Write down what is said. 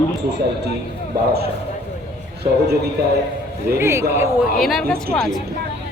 Society Barasat সহযোগিতায় রেণুকা এনার কাছেও আছে।